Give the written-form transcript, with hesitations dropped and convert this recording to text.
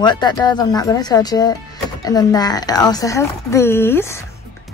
What that does, I'm not going to touch it. And then that, it also has these.